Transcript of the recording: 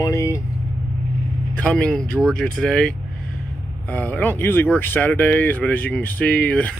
Cumming, Georgia today. I don't usually work Saturdays, but as you can see,